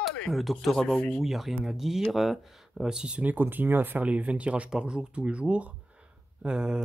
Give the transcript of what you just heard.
Docteur Abaou, il n'y a rien à dire, si ce n'est continuer à faire les 20 tirages par jour tous les jours.